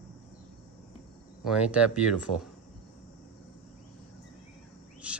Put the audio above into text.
Well, ain't that beautiful?